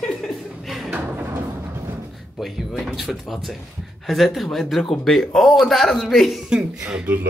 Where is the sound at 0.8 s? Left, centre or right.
Right.